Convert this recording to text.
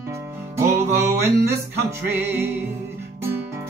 Although in this country.